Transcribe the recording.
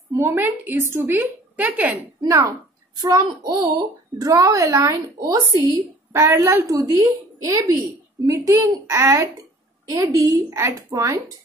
Moment is to be taken. Now from O, draw a line OC parallel to the AB, meeting at AD at point.